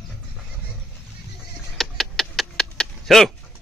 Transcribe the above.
చలో.